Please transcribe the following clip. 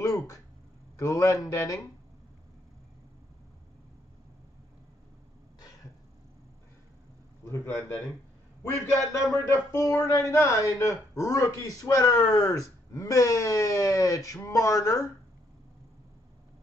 Luke Glendening. Luke Glendening. We've got number to 499, rookie sweaters, Mitch Marner.